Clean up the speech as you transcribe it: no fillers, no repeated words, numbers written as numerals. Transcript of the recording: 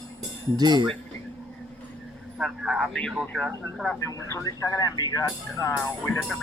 জি। Sir, আপনি কি বলতে চাচ্ছেন স্যার আপনি 39 টাকার এমবি কার্ড ওইটা স্যার?